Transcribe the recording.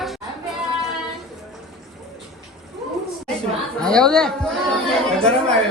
हा, येऊ दे. गरम आहे.